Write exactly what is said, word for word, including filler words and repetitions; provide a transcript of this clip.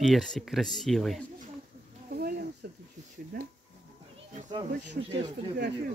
Персик красивый. Повалялся ты чуть-чуть, да? Хочешь, чтобы тебя сфотографировать?